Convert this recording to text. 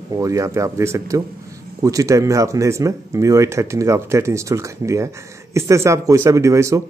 और यहाँ पे आप देख सकते हो कुछ ही टाइम में आपने इसमें MIUI 13 का अपडेट इंस्टॉल कर दिया है। इस तरह से आप कोई सा भी डिवाइस हो।